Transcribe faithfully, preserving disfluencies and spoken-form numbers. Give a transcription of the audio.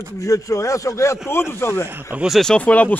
Do jeito que o senhor é, o senhor ganha tudo, seu Zé. A Conceição foi lá buscar.